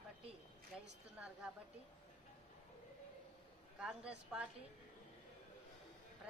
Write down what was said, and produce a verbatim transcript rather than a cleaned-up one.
కాబట్టి గ్రహిస్తున్నారు కాబట్టి కాంగ్రెస్ పార్టీ.